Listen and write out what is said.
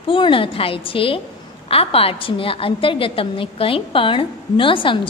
પૂર્ણ થાય છે. આ પાઠના અંતર્ગત તમને કંઈ પણ ન સમજાય.